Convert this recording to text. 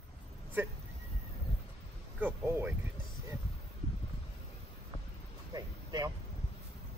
Sit. Good boy. Good sit. Hey, down.